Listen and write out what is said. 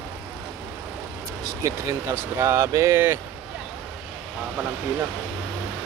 Skate Rentals, grabe. Haba ng pila.